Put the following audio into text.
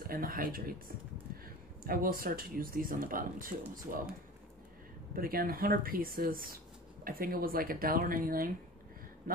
And the hydrates. I will start to use these on the bottom too as well. But again, 100 pieces. I think it was like $1.99.